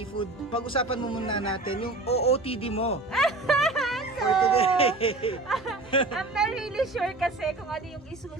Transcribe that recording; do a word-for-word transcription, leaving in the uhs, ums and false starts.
Food. Pag-usapan mo muna natin yung O O T D mo for today. I'm not really sure kasi kung ano yung isus